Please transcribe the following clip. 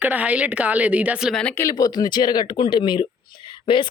ఇక్కడ హైలైట్ కాలేదు. ఇది అసలు వెనక్కి వెళ్ళిపోతుంది చీర కట్టుకుంటే మీరు.